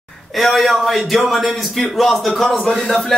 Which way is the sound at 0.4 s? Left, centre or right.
Centre.